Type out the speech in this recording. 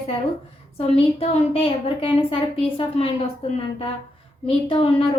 చేశారు. సో మీతో ఉంటే ఎవరికైనా సరే piece of mind వస్తుందంట. మీతో ఉన్న.